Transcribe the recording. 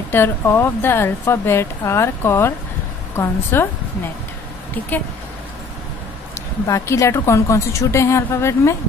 Letter of the alphabet are called consonant. ठीक है, बाकी लेटर कौन कौन से छूटे हैं अल्फाबेट में?